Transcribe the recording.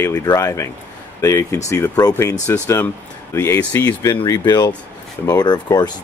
Daily driving. There you can see the propane system. The AC's been rebuilt. The motor, of course, has